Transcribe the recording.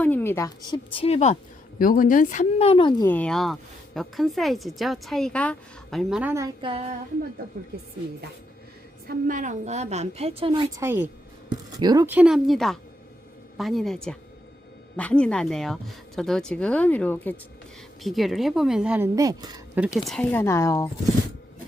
입니다. 17번. 요거는 3만원이에요. 큰 사이즈죠. 차이가 얼마나 날까 한번 더 보겠습니다. 3만원과 18,000원 차이. 요렇게 납니다. 많이 나죠? 많이 나네요. 저도 지금 이렇게 비교를 해보면서 하는데 이렇게 차이가 나요.